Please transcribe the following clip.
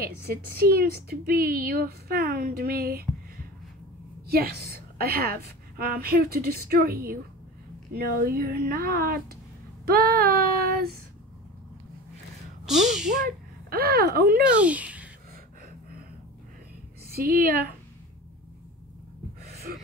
Yes, it seems to be you have found me. Yes, I have. I'm here to destroy you. No, you're not. Buzz! Huh? What? Ah, oh no! See ya.